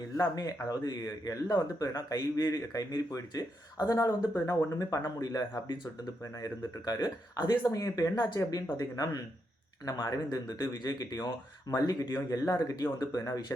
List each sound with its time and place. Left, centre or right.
0.3 s speech: left
6.4 s speech: left
8.1 s speech: left